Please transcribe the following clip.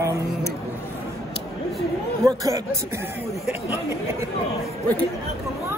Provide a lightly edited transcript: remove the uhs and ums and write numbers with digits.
We're cooked. We're cooked.